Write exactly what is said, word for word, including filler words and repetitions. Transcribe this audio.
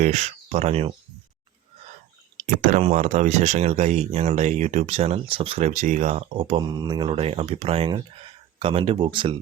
പറഞ്ഞു. ഇത്തരം വാർത്താവിശേഷങ്ങൾക്കായി ഞങ്ങളുടെ YouTube channel subscribe ചെയ്യുക. ഒപ്പം നിങ്ങളുടെ അഭിപ്രായങ്ങൾ കമൻറ്റ് ബോക്സിൽ.